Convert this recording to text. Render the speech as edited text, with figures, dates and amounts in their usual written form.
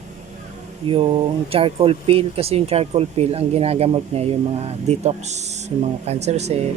Yung charcoal peel, kasi yung charcoal peel, ang ginagamot niya yung mga detox, yung mga cancer cell.